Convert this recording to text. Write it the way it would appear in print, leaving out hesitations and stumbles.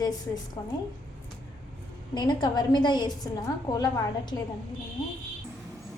చేసేసుకొని నేను కవర్ మీద చేస్తున్నా, కోల వాడట్లేదండి నేను.